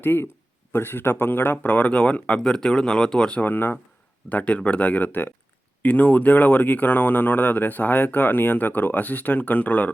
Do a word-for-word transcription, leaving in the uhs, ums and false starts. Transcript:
ಪರಿಶಿಷ್ಟ ಪಂಗಡ, ಪ್ರವರ್ಗ ಒನ್ ಅಭ್ಯರ್ಥಿಗಳು ನಲವತ್ತು ವರ್ಷವನ್ನು ದಾಟಿರಬಾರ್ದಾಗಿರುತ್ತೆ. ಇನ್ನು ಹುದ್ದೆಗಳ ವರ್ಗೀಕರಣವನ್ನು ನೋಡೋದಾದರೆ, ಸಹಾಯಕ ನಿಯಂತ್ರಕರು, ಅಸಿಸ್ಟೆಂಟ್ ಕಂಟ್ರೋಲರ್.